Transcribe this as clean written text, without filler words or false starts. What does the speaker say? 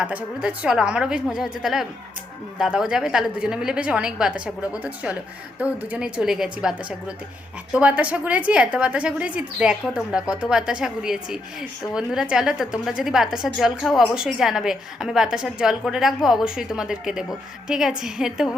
বাতাসা ঘুরতে চলো, আমারও বেশ মজা হচ্ছে। তাহলে দাদাও যাবে, তাহলে দুজনে মিলে বেশ অনেক বাতাসা ঘুরাবো। তো চলো, তো দুজনে চলে গেছি বাতাসা ঘুরোতে। এত বাতাসা ঘুরেছি, এত বাতাসা ঘুরেছি, দেখো তোমরা কত বাতাসা ঘুরিয়েছি। তো বন্ধুরা চলো, তো তোমরা যদি বাতাসার জল খাও অবশ্যই জানাবে, আমি বাতাসার জল করে রাখবো, অবশ্যই তোমাদেরকে দেবো, ঠিক আছে? তো।